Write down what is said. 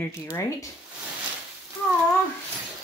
Energy, right? Aww.